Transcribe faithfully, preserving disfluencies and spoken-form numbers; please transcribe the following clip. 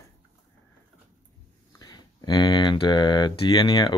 And uh, Deania.